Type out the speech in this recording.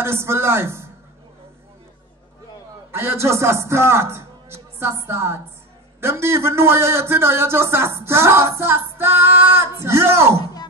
This for life. And you just a start. Just a start. Them don't even know you yet, you know, you just a start. Just a start. Yo!